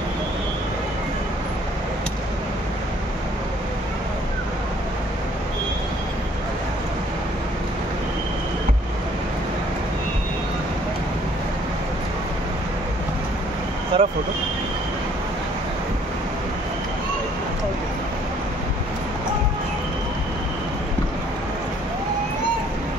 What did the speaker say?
करा फोटो.